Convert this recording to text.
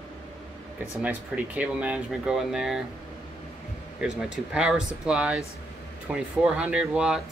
Get some nice pretty cable management going there. Here's my two power supplies, 2400 watts.